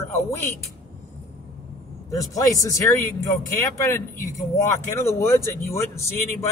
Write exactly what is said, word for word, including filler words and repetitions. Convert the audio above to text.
A week. There's places here you can go camping and you can walk into the woods and you wouldn't see anybody.